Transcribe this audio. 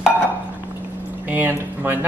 And my